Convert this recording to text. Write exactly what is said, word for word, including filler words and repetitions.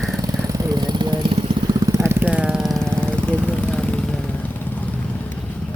Ayan, yun. At uh, yan yung aming uh,